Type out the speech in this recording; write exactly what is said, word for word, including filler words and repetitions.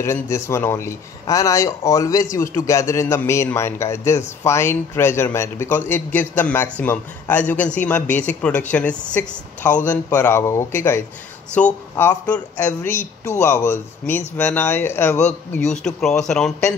In this one only. And I always used to gather in the main mine, guys, this find treasure mine, because it gives the maximum. As you can see, my basic production is six thousand per hour. Okay guys, so after every two hours, means when I ever used to cross around ten.